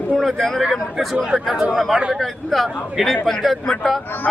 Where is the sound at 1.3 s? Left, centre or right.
Centre.